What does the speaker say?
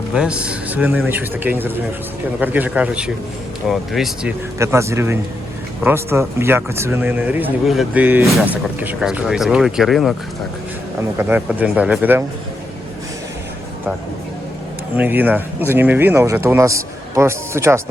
Без свинини, щось таке, я не зрозумів, що це таке. Ну, коротше кажучи, о, 215 гривень просто м'якоть свинини, різні вигляди м'яса, коротше кажучи. Дивіться, великий ринок. Так, а ну-ка, давай подивимо далі, підемо. Так. Мівіна, ну це не мівіна вже, то у нас по сучасному.